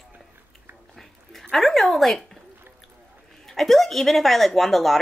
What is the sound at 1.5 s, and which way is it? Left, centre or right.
Speech, centre.